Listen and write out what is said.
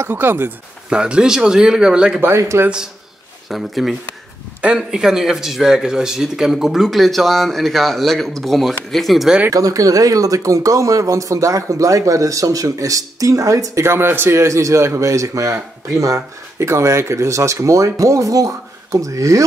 Hoe kan dit? Nou, het lunchje was heerlijk. We hebben lekker bijgekletst. We zijn met Kimmy. En ik ga nu eventjes werken, zoals je ziet. Ik heb mijn Coolblue kleedje al aan en ik ga lekker op de brommer richting het werk. Ik had nog kunnen regelen dat ik kon komen, want vandaag komt blijkbaar de Samsung S10 uit. Ik hou me daar serieus niet zo heel erg mee bezig, maar ja, prima. Ik kan werken, dus dat is hartstikke mooi. Morgen vroeg komt heel